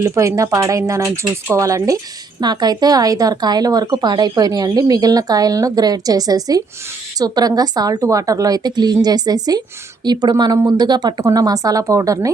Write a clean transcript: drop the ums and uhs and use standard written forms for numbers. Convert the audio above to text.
కుళ్ళిపోయిందా పాడైందా అని చూసుకోవాలండి. నాకైతే 5-6 కాయల వరకు పాడైపోయినాయండి. మిగిలిన కాయలను గ్రేడ్ చేసేసి శుభ్రంగా సాల్ట్ వాటర్లో అయితే క్లీన్ చేసేసి ఇప్పుడు మనం ముందుగా పట్టుకున్న మసాలా పౌడర్ని.